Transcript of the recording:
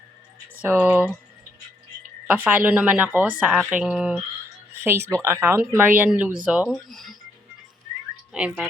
So, pa-follow naman ako sa aking Facebook account, Marian Luzong. Ay, ba?